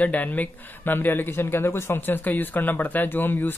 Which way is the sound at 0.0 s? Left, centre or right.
Left.